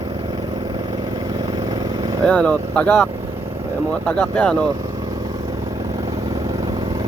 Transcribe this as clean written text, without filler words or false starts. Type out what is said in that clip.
Ayan oh, tagak. Ayan, mga tagak yan oh.